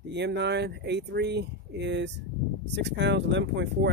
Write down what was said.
The M9A3 is 6 pounds, 11.4